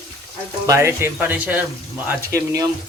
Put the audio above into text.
আর বাইরে টেম্পারেচার আজকে মিনিমাম।